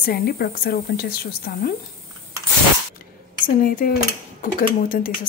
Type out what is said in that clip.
అండి, ఇప్పుడు ఒకసారి ఓపెన్ చేసి చూస్తాను. సో నేనైతే కుక్కర్ మూతను తీసేస్తాను.